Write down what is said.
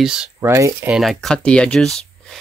Right? And I cut the edges.